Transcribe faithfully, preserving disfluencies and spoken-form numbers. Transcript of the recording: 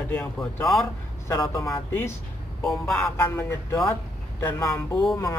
Ada yang bocor, secara otomatis pompa akan menyedot dan mampu.